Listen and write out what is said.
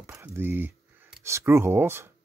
The screw holes.